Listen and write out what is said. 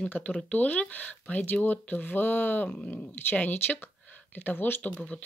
Который тоже пойдет в чайничек для того, чтобы вот.